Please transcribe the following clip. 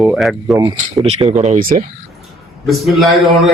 একদম পরিষ্কার করা হয়েছে। বিসমিল্লাহির।